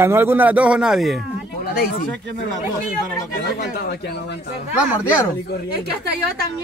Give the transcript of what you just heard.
¿Ganó alguna de las dos o nadie? O la Daisy. No sé quién es las dos, pero lo que no aguantaba, que no aguantaba. La mordieron. Es que hasta yo también.